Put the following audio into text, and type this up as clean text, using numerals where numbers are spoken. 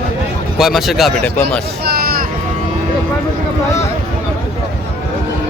কয় মাসের গাব এটা? কয় মাস?